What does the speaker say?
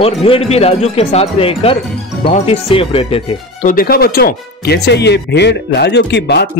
और भेड़ भी राजू के साथ रहकर बहुत ही सेफ रहते थे। तो देखा बच्चों, कैसे ये भेड़ राजू की बात।